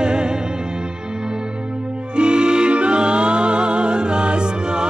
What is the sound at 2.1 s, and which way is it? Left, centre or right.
Music, right.